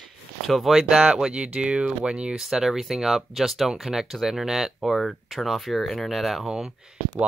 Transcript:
To avoid that, what you do when you set everything up, just don't connect to the internet or turn off your internet at home.